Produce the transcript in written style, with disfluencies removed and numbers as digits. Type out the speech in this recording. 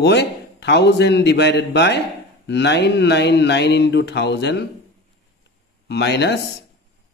1000 divided by 999 into 1000 minus.